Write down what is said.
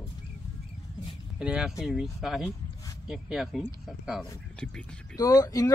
83 20 60 81 97. તો ઇન્દ્ર.